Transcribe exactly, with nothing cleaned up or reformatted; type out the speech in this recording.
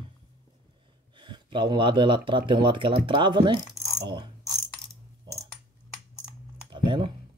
Pra um lado ela tra-, tem um lado que ela trava, né? Ó. Ó. Tá vendo?